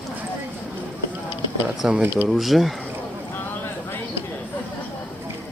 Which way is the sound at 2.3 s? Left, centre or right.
Centre.